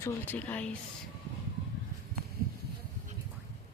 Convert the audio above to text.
চলছে গাইস।